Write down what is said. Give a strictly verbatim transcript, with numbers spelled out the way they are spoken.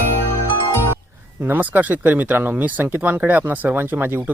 नमस्कार शेतकरी मित्रांनो, मी संकेत वानखडे आपणा सर्वांचे माझे यूट्यूब.